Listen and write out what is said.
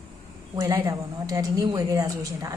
ဝယ်လိုက်တာပေါ့နော်ဒါဒီနေ့ဝယ်ခဲ့တာဆိုရှင်ဒါ။